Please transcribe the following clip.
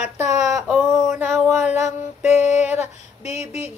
Tao na walang pera, bibigyan.